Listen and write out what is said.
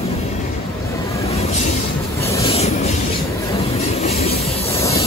(no speech)